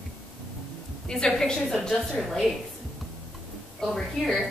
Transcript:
These are pictures of just her legs. Over here,